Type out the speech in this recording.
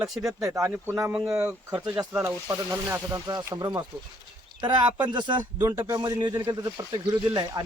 लक्ष देत नाहीत आणि पुन्हा मग खर्च जास्त झाला, उत्पादन झालं नाही, असा त्यांचा संभ्रम असतो. तर आपण जसं दोन टप्प्यामध्ये नियोजन केलं, तसं प्रत्येक व्हिडिओ दिला आहे. आणि